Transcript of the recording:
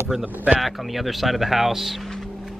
Over in the back on the other side of the house.